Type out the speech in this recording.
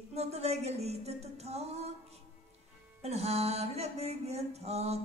Något vägger litet och tak. Men här vill jag bygga en tak.